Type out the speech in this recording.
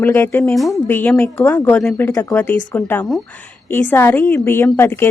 మామూలుగా అయితే మేము బియ్యం ఎక్కువ, గోధుమ పిండి తక్కువ తీసుకుంటాము. ఈసారి బియ్యం 10 కేజీలు.